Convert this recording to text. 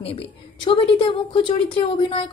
নেবে। ছবিটিতে মুখ্য চরিত্রে অভিনয়।